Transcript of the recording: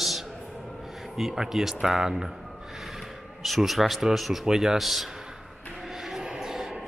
Y aquí están sus rastros, sus huellas.